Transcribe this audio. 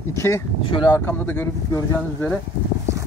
İki, şöyle arkamda da göreceğiniz üzere.